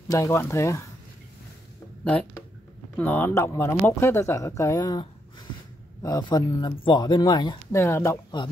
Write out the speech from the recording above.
Đây các bạn thấy không? Đấy, nó động và nó mốc hết tất cả các cái phần vỏ bên ngoài nhé. Đây là động ở.